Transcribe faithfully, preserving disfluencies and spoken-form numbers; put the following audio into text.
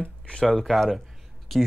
História do cara que